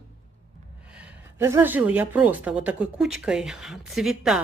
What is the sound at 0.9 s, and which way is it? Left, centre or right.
A woman's voice, centre.